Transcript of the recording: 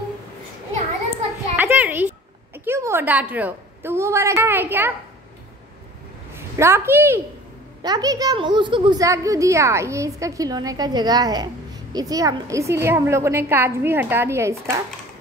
अच्छा, क्यों वो डांट रहे हो? तो वो वाला है क्या? रॉकी, रॉकी का उसको घुसा क्यों दिया? ये इसका खिलौने का जगह है, इसीलिए हम लोगों ने कांच भी हटा दिया इसका।